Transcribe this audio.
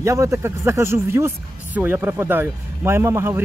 Я вот это как захожу в Юск, все, я пропадаю. Моя мама говорит,